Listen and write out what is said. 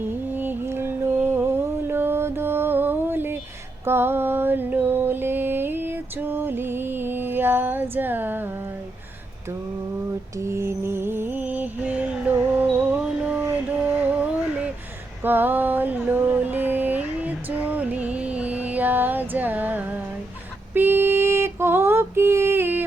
হিল্লোল দোলে কল্লোলে চলিয়া যায়, তটিনী হিল্লোল দোলে কল্লোলে চলিয়া যায়। পিকো কি।